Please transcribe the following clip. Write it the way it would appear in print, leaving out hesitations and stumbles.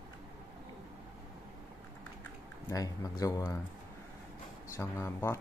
Đây, mặc dù son bot.